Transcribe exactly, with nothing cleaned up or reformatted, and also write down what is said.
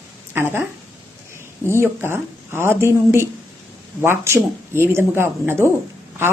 అనగా ఈ యొక్క ఆది నుండి వాక్యము ఏ విధముగా ఉన్నదో. ఆ.